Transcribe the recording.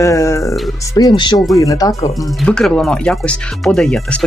з тим, що ви не так викривлено якось подаєте.